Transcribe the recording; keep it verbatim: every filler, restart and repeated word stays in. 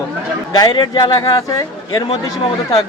গাড়ির রেট যা লেখা আছে এর মধ্যে সীমাবদ্ধ থাকবে।